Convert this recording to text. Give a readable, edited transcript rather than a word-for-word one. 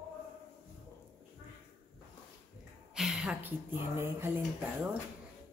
Aquí tiene calentador.